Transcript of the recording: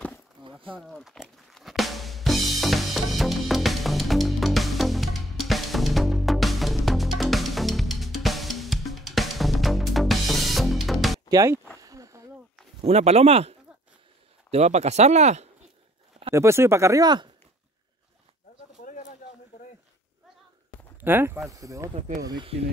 A bajar ahora. ¿Qué hay? Una paloma. ¿Una paloma? ¿Te va para cazarla? ¿Después sube para acá arriba? ¿Eh? Parte de otra cueva,